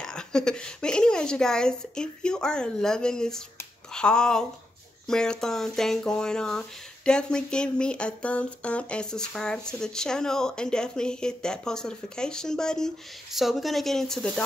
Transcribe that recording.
But anyways, you guys, if you are loving this haul marathon thing going on, definitely give me a thumbs up and subscribe to the channel, and definitely hit that post notification button. So we're gonna get into the